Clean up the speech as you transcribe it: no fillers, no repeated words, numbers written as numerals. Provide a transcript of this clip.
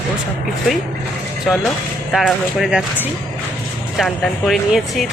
ও সব কিছুই। চলো তাড়াহুড়ো করে যাচ্ছি, চান টান করে নিয়েছি।